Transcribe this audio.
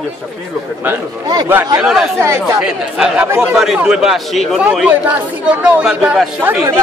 Ma guardi, allora senta, può fare due passi con noi? Due passi con noi. Fa due passi qui.